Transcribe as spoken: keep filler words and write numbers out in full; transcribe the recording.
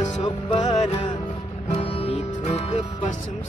Sokbara nitogipa.